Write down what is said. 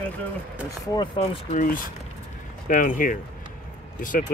There's four thumb screws down here. You simply